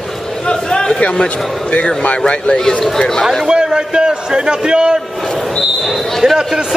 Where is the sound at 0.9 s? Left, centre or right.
Left.